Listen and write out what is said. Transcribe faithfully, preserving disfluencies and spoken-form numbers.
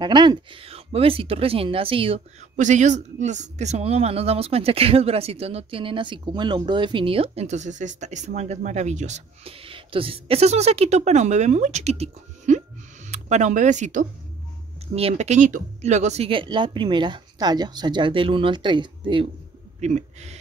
Grande. Un bebecito recién nacido, pues ellos, los que somos mamás, nos damos cuenta que los bracitos no tienen así como el hombro definido. Entonces esta, esta manga es maravillosa. Entonces, este es un saquito para un bebé muy chiquitico, ¿sí? Para un bebecito bien pequeñito. Luego sigue la primera talla, o sea, ya del uno al tres, de primer,